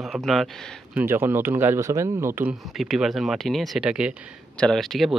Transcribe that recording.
আপনার যখন নতুন গাছ বসাবেন, নতুন 50% মাটি নিয়ে সেটাকে চারা গাছটিকে।